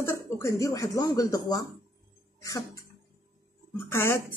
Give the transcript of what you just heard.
وكندير واحد l'angle droit، خط مقاد.